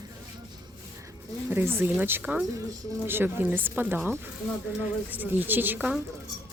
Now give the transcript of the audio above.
Резиночка, щоб він не спадав. Стрічечка.